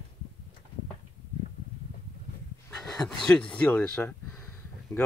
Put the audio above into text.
Ты что здесь делаешь, а?